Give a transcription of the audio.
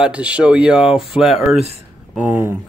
About to show y'all flat Earth.